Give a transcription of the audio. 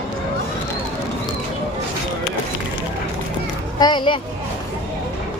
હે લે.